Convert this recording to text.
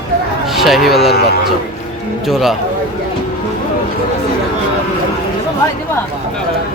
শাহিওয়ালার বাচ্চা জোড়া।